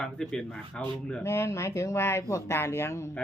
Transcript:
ที่เป็นหมาขาวลงเลือด แม่นหมายถึงว่าไอ้พวกตาเหลือง